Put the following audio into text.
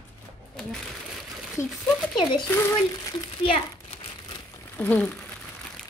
O que que será que é? Deixa eu enfiar.